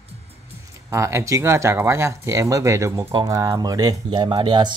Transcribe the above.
Em Chiến chào các bác nha. Thì em mới về được một con MD giải mã DAC.